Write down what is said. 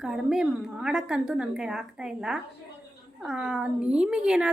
ಕಡಿಮೆ ಮಾಡೋಕ್ಕಂತೂ ನನ್ನ ಕೈಲಿ ಆಗ್ತಾಯಿಲ್ಲ. ನಿಮಗೇನಾದ್ರು.